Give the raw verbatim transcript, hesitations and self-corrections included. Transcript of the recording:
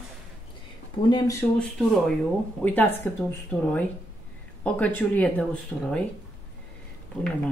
Punem și usturoiul. Uitați cât usturoi. O căciulie de usturoi. Punem.